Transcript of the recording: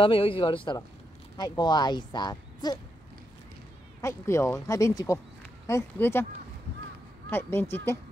ダメよ、意地悪したら。はい、ご挨拶。はい、行くよ。はい、ベンチ行こう。はい、グレちゃん。はい、ベンチ行って。